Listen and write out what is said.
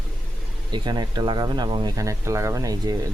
এখানে একটা লাগাবেন এবং এখানে একটা লাগাবেন। এই যে।